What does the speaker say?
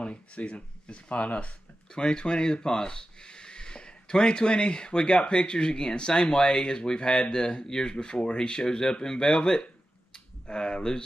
Season is upon us. 2020 is upon us. 2020, we got pictures again. Same way as we've had the years before. He shows up in velvet, loses.